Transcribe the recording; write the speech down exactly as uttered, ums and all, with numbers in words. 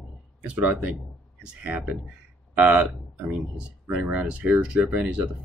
That's what I think has happened. Uh, I mean, he's running around, his hair's dripping, he's at the